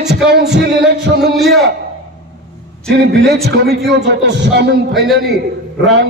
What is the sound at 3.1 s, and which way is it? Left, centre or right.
A man's voice, right.